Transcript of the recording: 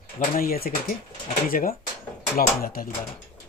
वरना ये ऐसे करके अपनी जगह लॉक हो जाता है दोबारा।